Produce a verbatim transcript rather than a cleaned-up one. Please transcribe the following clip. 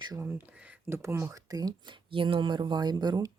Вам допомогти. Є номер вайберу.